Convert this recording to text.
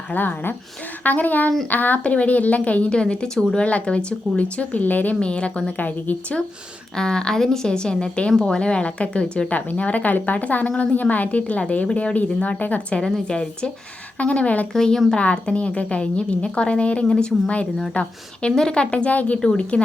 ബഹളമാണ്. അങ്ങനെ ഞാൻ ആ പരിപാടിയെല്ലാം കഴിഞ്ഞിട്ട് വന്നിട്ട് ചൂടുവെള്ളമൊക്കെ വെച്ച് കുളിച്ചു, പിള്ളേരെ മേലൊക്കെ ഒന്ന് കഴുകിച്ചു. അതിന് ശേഷം എന്നത്തെയും പോലെ വിളക്കൊക്കെ വെച്ചു കേട്ടോ. പിന്നെ അവരുടെ കളിപ്പാട്ട സാധനങ്ങളൊന്നും ഞാൻ മാറ്റിയിട്ടില്ല, അതേപടി അവിടെ ഇരുന്നോട്ടെ കുറച്ച് നേരം എന്ന് വിചാരിച്ച്. അങ്ങനെ വിളക്ക് വയ്യും പ്രാർത്ഥനയൊക്കെ കഴിഞ്ഞ് പിന്നെ കുറേ നേരം ഇങ്ങനെ ചുമ്മാ ഇരുന്നു കേട്ടോ. എന്നൊരു കട്ടൻ ചായ ഒക്കെ ഇട്ട് കുടിക്കുന്ന.